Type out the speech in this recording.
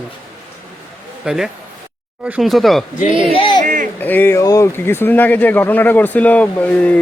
তাইলে শুনছো তো? এই ও কিছুদিন আগে যে ঘটনাটা করছিল।